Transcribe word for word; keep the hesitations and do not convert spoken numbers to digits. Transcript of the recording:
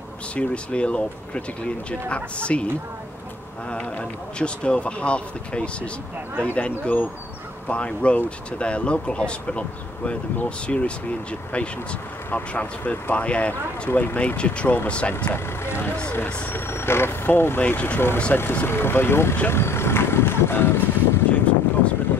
Seriously ill or critically injured at scene, uh, and just over half the cases they then go by road to their local hospital, where the more seriously injured patients are transferred by air to a major trauma centre. Nice, yes. There are four major trauma centres that cover Yorkshire. Um, James Cook Hospital.